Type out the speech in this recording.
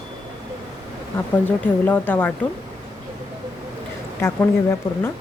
आपण जो ठेवला होता वाटून टाकून घेऊया पूर्ण.